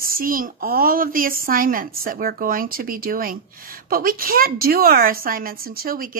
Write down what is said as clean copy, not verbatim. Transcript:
Seeing all of the assignments that we're going to be doing. But we can't do our assignments until we get